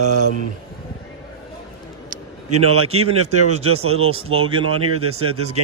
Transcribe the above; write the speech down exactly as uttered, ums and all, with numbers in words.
Um, you know, like even if there was just a little slogan on here that said this game.